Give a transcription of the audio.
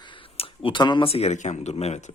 Utanılması gereken bu durum, evet.